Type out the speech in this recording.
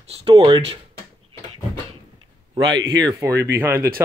Storage right here for you behind the